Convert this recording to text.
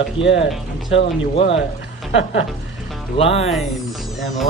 Yet, I'm telling you what, lines and